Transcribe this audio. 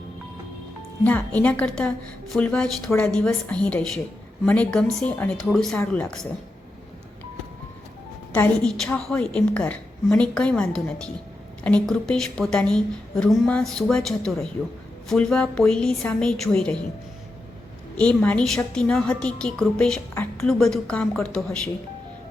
ના, એના કરતાં ફૂલવા જ થોડા દિવસ અહીં રહેશે. મને ગમશે અને થોડું સારું લાગશે. તારી ઈચ્છા હોય એમ કર, મને કંઈ વાંધો નથી. અને કૃપેશ પોતાની રૂમમાં સૂવા જતો રહ્યો. ફૂલવા પોયલી સામે જોઈ રહી. એ માની શકતી ન હતી કે કૃપેશ આટલું બધું કામ કરતો હશે.